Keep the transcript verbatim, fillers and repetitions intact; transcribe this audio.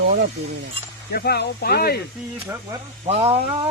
โตแล้วปีนี้นะ อย่าพาเอาไป สี่เถิกเวิร์ด ว้า